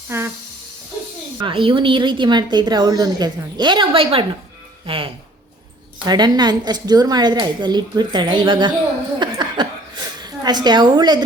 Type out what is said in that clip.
ಹಾಂ, ಇವನು ಈ ರೀತಿ ಮಾಡ್ತಾ ಇದ್ರೆ ಅವಳದೊಂದು ಕೆಲಸ ಮಾಡಿ ಏನೋ ಬೈಪಾಡ್ನು. ಏ ಸಡನ್ ಅಷ್ಟು ಜೋರು ಮಾಡಿದ್ರೆ ಆಯಿತು, ಅಲ್ಲಿ ಇಟ್ಬಿಡ್ತಾಳೆ ಇವಾಗ ಅಷ್ಟೇ ಅವಳೆದ್ರು.